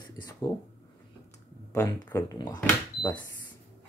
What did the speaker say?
इसको बंद कर दूंगा बस।